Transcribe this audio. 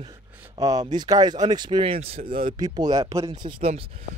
These guys, unexperienced people that put in systems.